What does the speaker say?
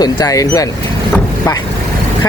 สนใจเพื่อนๆ ไป